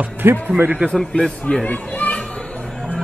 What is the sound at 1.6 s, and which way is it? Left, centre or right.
Children playing, left.